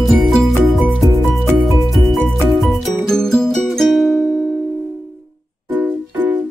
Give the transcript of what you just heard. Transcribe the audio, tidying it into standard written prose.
(no speech)